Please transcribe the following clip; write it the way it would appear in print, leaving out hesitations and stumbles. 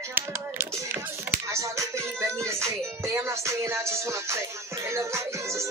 I shot up and he begged me to stay. They I'm not staying, I just wanna play. In the party, he just.